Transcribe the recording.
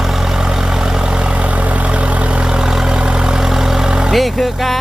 นี่คือการ